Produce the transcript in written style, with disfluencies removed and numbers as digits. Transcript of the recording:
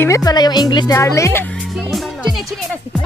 Limit pala yung English ni Arlene. Chini, chini.